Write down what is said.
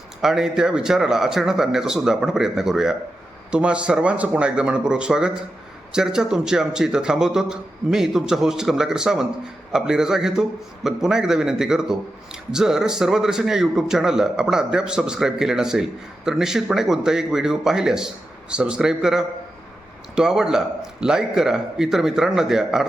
आणि त्या विचाराला आचरणात आणण्याचा सुद्धा आपण प्रयत्न करूया. तुम्हा सर्वांचं पुन्हा एकदा मनपूर्वक स्वागत. चर्चा तुमची आमची इथं थांबवतो. मी तुमचा होस्ट कमलाकर सावंत आपली रजा घेतो, पण पुन्हा एकदा विनंती करतो, जर सर्वदर्शन या यूट्यूब चॅनलला आपण अद्याप सबस्क्राईब केले नसेल तर निश्चितपणे कोणताही एक व्हिडिओ पाहिल्यास सबस्क्राईब करा, तो आवडला लाईक करा, इतर मित्रांना द्या.